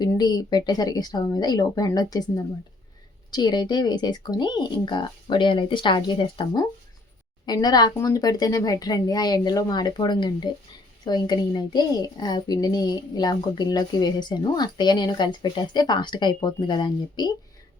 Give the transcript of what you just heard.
పిండి పెట్టేసరికి స్టవ్ మీద ఈ లోపు ఎండ వచ్చేసింది అనమాట. చీర అయితే వేసేసుకొని ఇంకా వడియాలు అయితే స్టార్ట్ చేసేస్తాము. ఎండ రాకముందు పెడితేనే బెటర్ అండి, ఆ ఎండలో మాడిపోవడం కంటే. సో ఇంకా నేనైతే ఆ పిండిని ఇలా ఇంకో గిన్నెలోకి వేసేసాను. అత్తయ్య నేను కలిసి పెట్టేస్తే ఫాస్ట్గా అయిపోతుంది కదా అని చెప్పి.